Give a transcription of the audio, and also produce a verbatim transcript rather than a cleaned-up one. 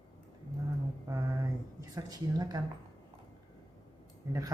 หน้าลงไปอีกสักชิ้นแล้วกัน นี่นะครับ